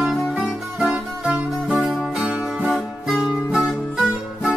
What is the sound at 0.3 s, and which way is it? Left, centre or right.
Music, centre.